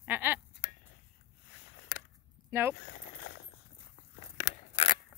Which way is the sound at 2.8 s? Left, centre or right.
Left.